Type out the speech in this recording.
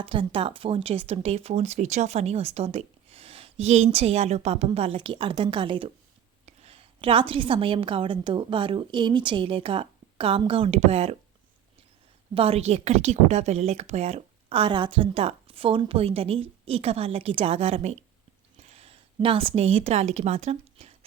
రాత్రంతా ఫోన్ చేస్తుంటే phone switch off అని వస్తోంది. ఏం చేయాలో పాపం వాళ్ళకి అర్థం కాలేదు. రాత్రి సమయం కావడంతో వారు ఏమీ చేయలేక కామ్గా ఉండిపోయారు. వారు ఎక్కడికి కూడా వెళ్ళలేకపోయారు. ఆ రాత్రంతా ఫోన్ పోయిందని ఇక వాళ్ళకి జాగారమే. నా స్నేహితురాలికి మాత్రం.